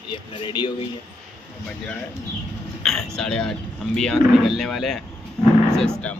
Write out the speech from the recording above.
ये अपना रेडी हो गई है। बज रहा है 8:30। हम भी यहाँ से निकलने वाले हैं। सिस्टम।